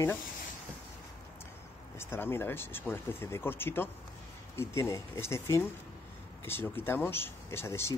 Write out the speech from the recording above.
Esta lámina, ¿ves? Es como una especie de corchito y tiene este fin que si lo quitamos es adhesivo.